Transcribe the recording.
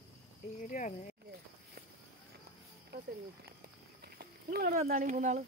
ഏരിയാണ്. നിങ്ങളിവിടെ വന്നാണ് മൂന്നാള്.